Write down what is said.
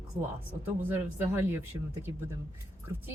Клас. Ото взагалі, якщо ми такі будемо круті.